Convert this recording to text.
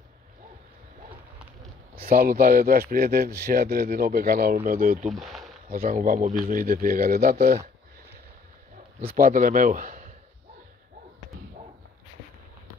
Salutare, dragi prieteni, și iată din nou pe canalul meu de YouTube, așa cum v-am obișnuit de fiecare dată. În spatele meu.